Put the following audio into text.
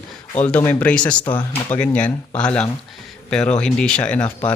Although may braces to na paganyan, pahalang, pero hindi siya enough para